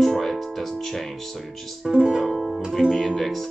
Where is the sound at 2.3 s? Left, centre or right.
Centre.